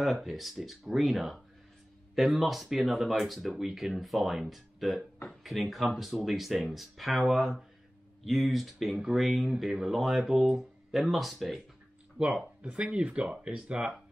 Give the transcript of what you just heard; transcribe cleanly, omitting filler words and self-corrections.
Repurposed, it's greener. There must be another motor that we can find that can encompass all these things. Power, used, being green, being reliable. There must be. Well, the thing you've got is that